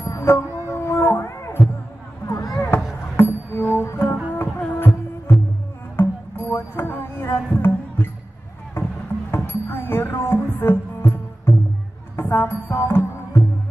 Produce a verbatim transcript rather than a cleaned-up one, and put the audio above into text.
ดง อยู่กลาง หัวใจระทึก ให้รู้สึก สับสน